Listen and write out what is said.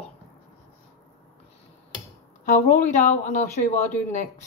I'll roll it out and I'll show you what I do next.